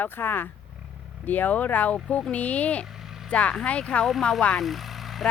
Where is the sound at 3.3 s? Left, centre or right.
Left.